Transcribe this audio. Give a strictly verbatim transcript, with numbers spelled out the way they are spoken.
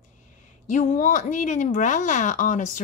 You won't need an umbrella on a